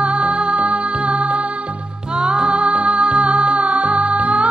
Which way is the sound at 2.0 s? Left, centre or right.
Right.